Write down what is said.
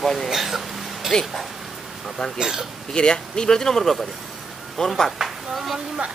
Pokoknya ya. Nih, tangan kiri. Pikir ya. Ini berarti nomor berapa nih? Nomor 4. Nomor 5.